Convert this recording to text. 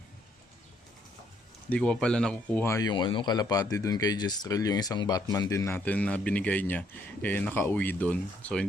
Di ko pa pala nakukuha yung ano, kalapati dun kay Jestrel, yung isang Batman din natin na binigay niya, eh nakauwi dun. So